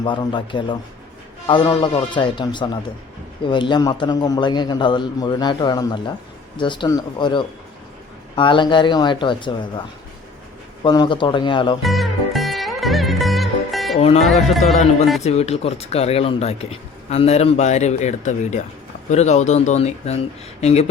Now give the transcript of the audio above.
സാമ്പാറുണ്ടാക്കിയാലോ? അതിനുള്ള കുറച്ച് ഐറ്റംസാണത്. ഈ വലിയ മത്തനും കുമ്പളങ്ങയൊക്കെ ഉണ്ട്, അതിൽ മുഴുവനായിട്ട് വേണമെന്നല്ല, ജസ്റ്റ് ഒരു ആലങ്കാരികമായിട്ട് വെച്ച് പോയതാണ്. അപ്പോൾ നമുക്ക് തുടങ്ങിയാലോ? ഓണാഘോഷത്തോടനുബന്ധിച്ച് വീട്ടിൽ കുറച്ച് കറികളുണ്ടാക്കി. അന്നേരം ഭാര്യ എടുത്ത വീഡിയോ. അപ്പോൾ ഒരു കൗതുകം തോന്നി, എങ്കിൽ.